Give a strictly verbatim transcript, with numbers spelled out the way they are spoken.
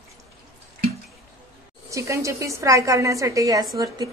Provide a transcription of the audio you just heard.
चिकनचे piece fry करण्यासाठी गॅसवरती.